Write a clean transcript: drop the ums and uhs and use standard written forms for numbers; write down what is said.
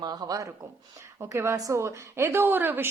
இருக்கும். ஓகேவா? ஸோ ஏதோ ஒரு